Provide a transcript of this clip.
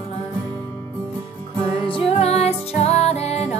Alone. Close your eyes, child, and